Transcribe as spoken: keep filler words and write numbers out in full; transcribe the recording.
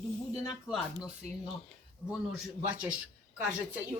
Буде накладно сильно. Воно ж, бачиш, кажеться,